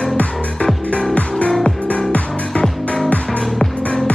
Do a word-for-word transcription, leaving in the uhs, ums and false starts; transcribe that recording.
(no speech)